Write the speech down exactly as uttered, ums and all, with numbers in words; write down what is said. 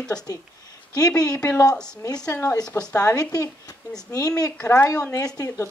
Ki bi jih bilo smiselno izpostaviti in z njimi kraju vnesti.